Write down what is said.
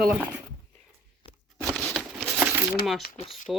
Бумажку в сторону.